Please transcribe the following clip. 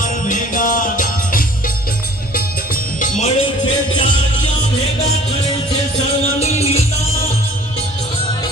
ભેગા મળે છે ચાર, ત્યાં ભેગા કરે છે સર્વની નિંદા.